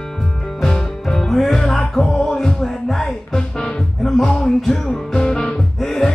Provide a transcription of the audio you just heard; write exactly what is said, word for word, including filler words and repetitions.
Well, I call you at night, in the morning too. It